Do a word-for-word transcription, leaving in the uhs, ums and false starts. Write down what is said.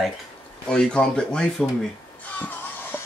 Oh, you can't play. Why are you filming me?